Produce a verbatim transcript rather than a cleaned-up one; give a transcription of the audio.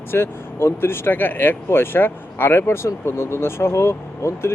উনত্রিশ টাকা এক পয়সা, আড়াই পার্সেন্ট প্রণোদনা সহ উনত্রিশ।